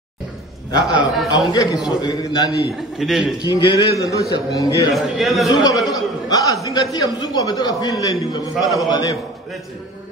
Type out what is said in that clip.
Aongee Kiswahili nani? Kinini? Kiingereza ndio cha kuongea. Mzungu ametoka, zingatia, mzungu ametoka Finland, umempata Baba Levo. Eti.